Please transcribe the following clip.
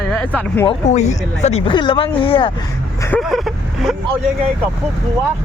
ไอสัตว์หัวกูสนิมขึ้นแล้วมั้งเฮีย มึงเอายังไงกับพวกกูวะ